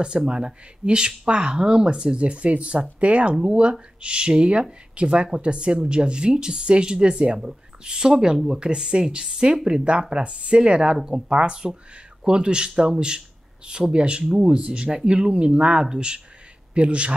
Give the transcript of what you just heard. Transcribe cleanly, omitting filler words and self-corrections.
Da semana e esparrama seus efeitos até a lua cheia, que vai acontecer no dia 26 de dezembro. Sob a lua crescente, sempre dá para acelerar o compasso quando estamos sob as luzes, né, iluminados pelos